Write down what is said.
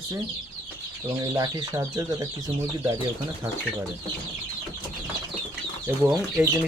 এবং এই লাঠির সাহায্যে যাতে কিছু মুরগি দাঁড়িয়ে ওখানে থাকতে পারে। এবং এই জিনিস।